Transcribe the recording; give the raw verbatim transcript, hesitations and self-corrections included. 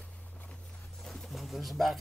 There's the back.